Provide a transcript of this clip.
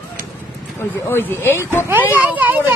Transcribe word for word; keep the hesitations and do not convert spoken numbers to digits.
ওই যে ওই যে এই করতেই ও পড়ে।